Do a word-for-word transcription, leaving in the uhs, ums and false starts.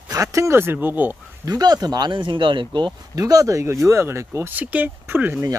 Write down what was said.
같은 것을 보고 누가 더 많은 생각을 했고 누가 더 이걸 요약을 했고 쉽게 풀이를 했느냐.